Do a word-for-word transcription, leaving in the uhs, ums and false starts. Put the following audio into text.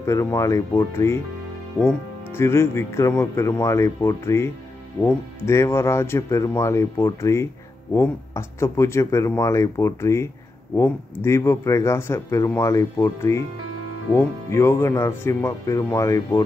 பெருமாளை போற்றி, ஓம் திரு விக்ரம பெருமாளை போற்றி, ஓம் தேவராஜ பெருமாளை போற்றி, ஓம் அஸ்தபுஜ பெருமாளை போற்றி, ஓம் தீப பிரகாச பெருமாளை போற்றி, ஓம் யோக நரசிம்ம பெருமாளை போற்றி.